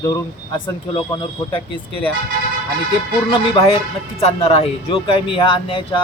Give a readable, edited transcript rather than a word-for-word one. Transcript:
धरून असंख्य लोकांवर खोट्या केस केल्या आणि ते पूर्ण मी बाहेर नक्कीच आणणार आहे. जो काय मी ह्या अन्यायाच्या.